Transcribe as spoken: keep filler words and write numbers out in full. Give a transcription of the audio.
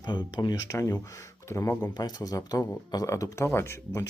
pomieszczeniu, które mogą Państwo zaadoptować bądź